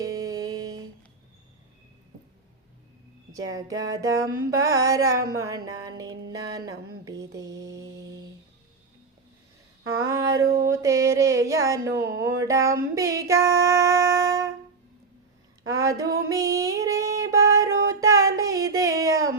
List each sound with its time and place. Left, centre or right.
0.0 s a sound: centre
3.3 s speech: centre
7.8 s mantra: centre
9.8 s a sound: right
10.1 s speech: centre
10.4 s a sound: right
10.7 s speech: centre
15.8 s speech: centre
16.3 s female singing: centre
17.8 s music: centre